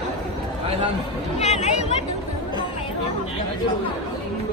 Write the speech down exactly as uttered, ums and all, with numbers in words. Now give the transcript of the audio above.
Nãy mới tưởng tượng con mèo.